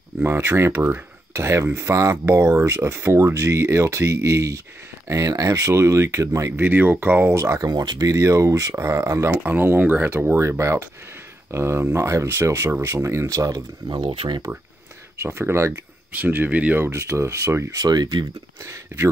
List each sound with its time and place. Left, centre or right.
0.2 s speech: right
1.3 s speech: right
2.2 s speech: right
6.5 s speech: right
7.3 s speech: right
9.5 s speech: right
15.1 s speech: right
16.1 s speech: right
16.8 s speech: right
17.7 s speech: right